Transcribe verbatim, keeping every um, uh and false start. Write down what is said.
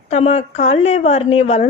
తమ కాళ్ళే వారిని వల.